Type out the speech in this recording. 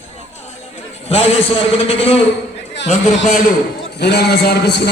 రాజేష్ వారి కుటుంబీకులు 100 రూపాయలు విరాళంగా సమర్పిస్తున్నారు.